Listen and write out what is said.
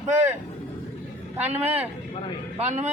90, 91, 92।